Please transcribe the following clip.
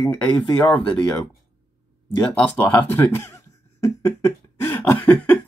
A VR video. Yep, that's not happening.